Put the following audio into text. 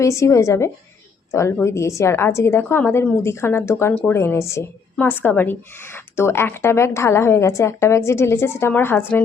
বেশি হয়ে যাবে, তো অল্পই দিয়েছি। আর আজকে দেখো আমাদের মুদিখানার দোকান করে এনেছে মাসকাবাড়ি। তো একটা ব্যাগ ঢালা হয়ে গেছে, একটা ব্যাগ যে ঢেলেছে সেটা আমার হাজব্যান্ড।